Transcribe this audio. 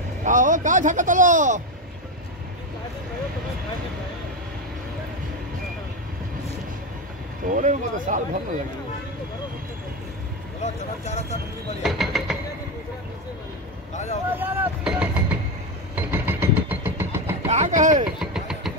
का हो का झाकत लो? तोरे में तो साल भर न लगी। चलो चमन चारा सा। कहाँ का है?